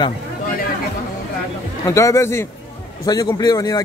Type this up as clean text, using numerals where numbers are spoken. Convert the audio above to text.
Todo le vendimos en un rato. Entonces, Bessy, sueño cumplido venir aquí.